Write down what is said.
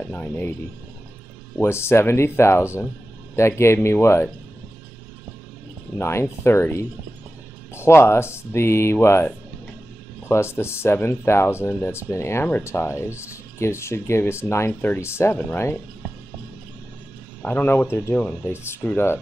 980 was 70,000. That gave me what? 930 plus the what? Plus the 7,000 that's been amortized should give us 937, right? I don't know what they're doing. They screwed up.